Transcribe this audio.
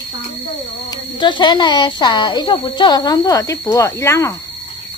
Cho xe này xả ít cho bút cho là xong bữa tiếp bữa ít lắm rồi.